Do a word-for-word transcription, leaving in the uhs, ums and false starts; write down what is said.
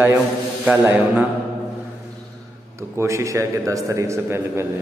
आया हूँ, कल आया हूँ ना, तो कोशिश है कि दस तारीख से पहले पहले।